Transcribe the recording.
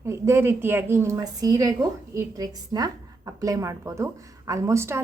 ಇದೇ ರೀತಿಯಾಗಿ ನಿಮ್ಮ ಸೀರೆಗೂ ಈ ಟ್ರಿಕ್ಸ್ನ ಅಪ್ಲೈ ಮಾಡ್ಬೋದು. ಆಲ್ಮೋಸ್ಟ್.